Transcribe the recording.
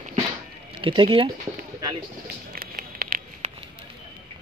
कितने की है? 40।